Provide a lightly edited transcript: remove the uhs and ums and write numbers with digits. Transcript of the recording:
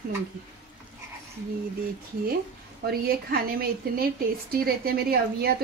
लूँगी। ये देखिए, और ये खाने में इतने टेस्टी रहते हैं। मेरी अविया तो।